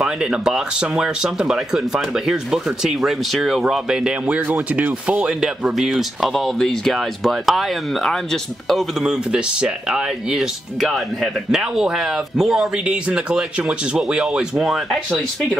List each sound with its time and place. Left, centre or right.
0.0 s speech: centre
4.3 s speech: right
5.8 s speech: centre
9.0 s speech: centre